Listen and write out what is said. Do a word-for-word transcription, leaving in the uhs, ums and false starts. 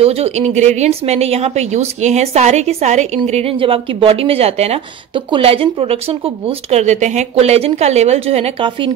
जो जो इंग्रेडिएंट्स मैंने यहाँ पे यूज किए हैं, सारे के सारे इंग्रेडिएंट जब आपकी बॉडी में जाते हैं ना तो कोलेजन प्रोडक्शन को बूस्ट कर देते हैं। कोलेजन का लेवल जो है ना काफी।